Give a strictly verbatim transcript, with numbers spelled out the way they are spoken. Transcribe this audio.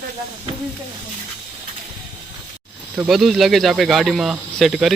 તો બધું જ લગેજ આપણે ગાડીમાં સેટ કરી.